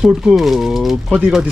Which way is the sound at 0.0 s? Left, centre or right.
Centre.